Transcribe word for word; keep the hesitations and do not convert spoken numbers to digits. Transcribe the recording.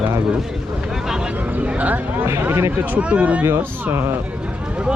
রাহা গরু। এখানে একটা ছোট্ট গরু ভিউয়ার্স।